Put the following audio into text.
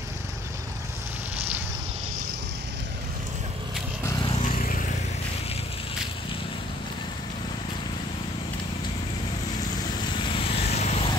(no speech)